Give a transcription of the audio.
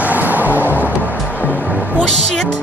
Oh shit.